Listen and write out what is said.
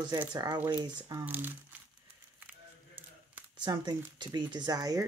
Rosettes are always something to be desired.